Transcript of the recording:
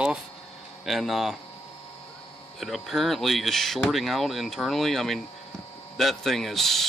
Off, and it apparently is shorting out internally. I mean, that thing is